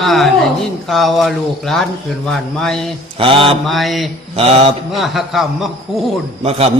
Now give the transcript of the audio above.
ได้ยินข่าวว่าลูกหลานขึ้นบ้านใหม่ ครับ ใหม่ ครับ มาค้ำมาคูณ มาค้ำ